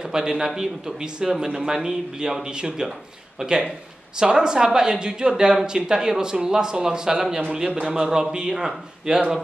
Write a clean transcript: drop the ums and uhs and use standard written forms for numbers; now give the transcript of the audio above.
Kepada Nabi untuk bisa menemani beliau di syurga. Okey. Seorang sahabat yang jujur dalam mencintai Rasulullah SAW yang mulia bernama Rabi'ah. Ya,